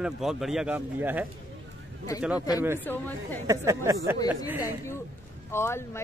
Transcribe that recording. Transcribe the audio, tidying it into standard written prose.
बहुत बढ़िया काम किया है। तो चलो फिर Thank you so much, thank you so much Suresh ji, thank you all my.